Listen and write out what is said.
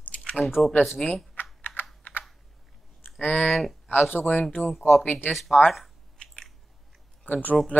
Control plus V, and also going to copy this part, Control